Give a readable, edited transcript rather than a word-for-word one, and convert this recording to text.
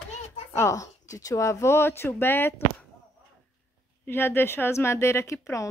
Ó, tio avô, tio Beto já deixou as madeiras aqui prontas.